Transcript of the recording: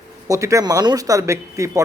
প্রতিটা মানুষ তার ব্যক্তি।